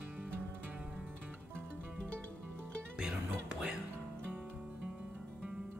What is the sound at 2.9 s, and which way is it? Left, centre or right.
Music, centre.